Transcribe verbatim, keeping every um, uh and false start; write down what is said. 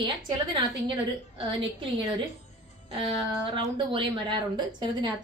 ചിലതിനകത്ത് ഇങ്ങനെ ഒരു നെക്കിൽ ഇങ്ങനെ ഒരു റൗണ്ട് പോലെയും വരാറുണ്ട്. ചിലതിനകത്ത്.